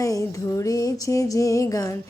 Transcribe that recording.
ধরেছে যে গান।